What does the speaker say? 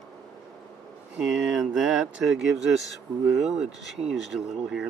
And that gives us, well, it changed a little here.